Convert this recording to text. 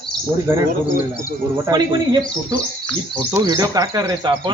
ओरी घरे फोटो लेला, ओर वटा। कोनी, कोनी, ये फोटो व्हिडिओ का कर रे आपण?